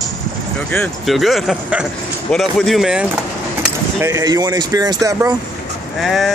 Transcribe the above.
Feel good. Feel good. What up with you, man? Hey, you want to experience that, bro?